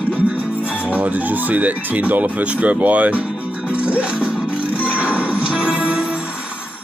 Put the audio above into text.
Oh, did you see that $10 fish go by?